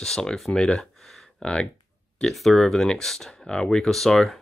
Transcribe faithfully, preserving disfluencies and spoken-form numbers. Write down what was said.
Just something for me to uh, get through over the next uh, week or so.